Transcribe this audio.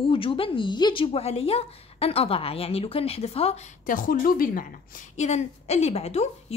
وجوبا يجب علي أن أضعها، يعني لو كان نحذفها تخل بالمعنى. إذا اللي بعده.